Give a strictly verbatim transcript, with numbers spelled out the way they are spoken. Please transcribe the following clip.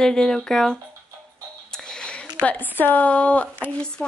Little girl. But so I just want.